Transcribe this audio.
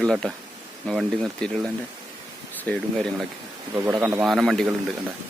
കേട്ടോ, വണ്ടി നിർത്തിയിട്ടുള്ളതിന്റെ സൈഡും കാര്യങ്ങളൊക്കെ. ഇപ്പോൾ ഇവിടെ കണ്ടമാനം വണ്ടികളുണ്ട് കണ്ട.